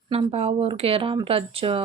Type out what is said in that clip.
ನಮ್ಮ ಭಾವವ್ರಿಗೆ ರಾಮರಾಜ್.